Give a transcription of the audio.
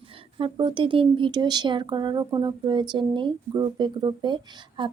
আর প্রতিদিন video share করারও কোনো প্রয়োজন নেই। গ্রুপে গ্রুপে।